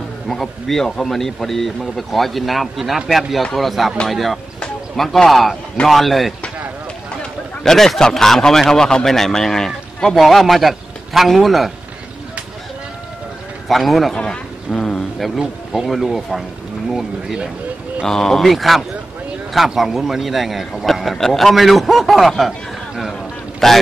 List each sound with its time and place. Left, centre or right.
0.3 s a man's voice: centre
7.6 s speech: centre
10.0 s a man's voice: centre
13.7 s a man's voice: centre
14.1 s speech: left
14.7 s speech: centre
15.1 s a man's voice: centre
18.0 s a man's voice: centre
23.6 s speech: centre